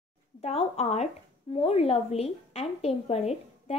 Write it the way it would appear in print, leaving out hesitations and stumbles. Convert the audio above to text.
Thou art more lovely and temperate than.